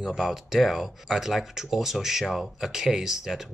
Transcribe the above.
About Dell, I'd like to also show a case that